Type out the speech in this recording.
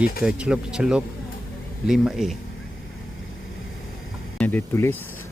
Ke Celup-Celup 5A. Dia tulis.